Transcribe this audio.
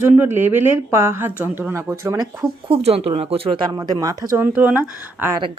প্রচণ্ড লেভেলের পা হাত যন্ত্রণা করছিলো, মানে খুব খুব যন্ত্রণা করছিলো। তার মধ্যে মাথা যন্ত্রণা আর।